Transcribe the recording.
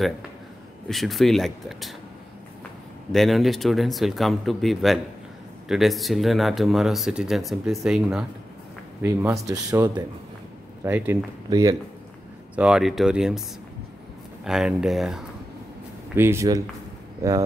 You should feel like that. Then only students will come to be well. Today's children are tomorrow's citizens. Simply saying not, we must show them, right, in real. So auditoriums and visual.